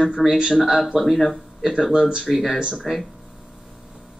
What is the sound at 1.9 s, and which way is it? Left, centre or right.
Speech, right.